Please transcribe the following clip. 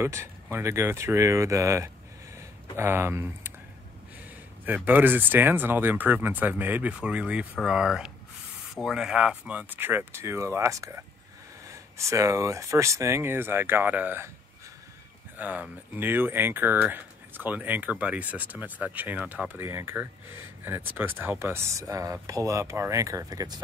Wanted to go through the boat as it stands and all the improvements I've made before we leave for our 4.5 month trip to Alaska. So first thing is I got a new anchor. It's called an anchor buddy system. It's that chain on top of the anchor, and it's supposed to help us pull up our anchor if it gets